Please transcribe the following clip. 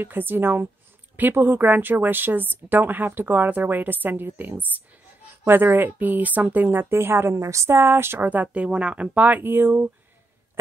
Because, you know, people who grant your wishes don't have to go out of their way to send you things, whether it be something that they had in their stash or that they went out and bought you.